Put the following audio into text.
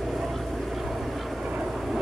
(no speech)